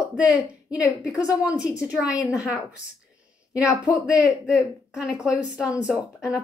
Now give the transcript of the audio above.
The, you know, because I want it to dry in the house, you know, I put the kind of clothes stands up and I